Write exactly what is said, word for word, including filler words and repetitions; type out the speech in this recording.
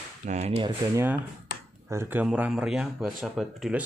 Nah, ini harganya harga murah meriah buat sahabat bediles.